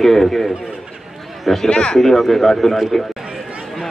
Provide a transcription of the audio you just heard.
के Jersey number 3 होंगे guard.